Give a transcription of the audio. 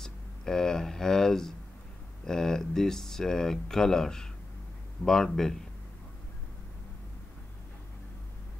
Has this color purple.